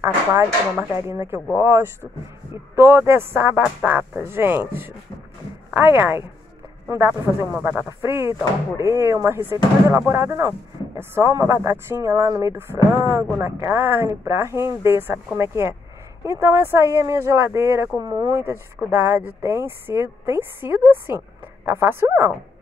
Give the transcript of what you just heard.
A Qualy, que é uma margarina que eu gosto. E toda essa batata, gente. Ai, ai. Não dá pra fazer uma batata frita, um purê, uma receita mais elaborada, não. É só uma batatinha lá no meio do frango, na carne, pra render, sabe como é que é? Então, essa aí é a minha geladeira, com muita dificuldade. Tem sido assim. Tá fácil, não.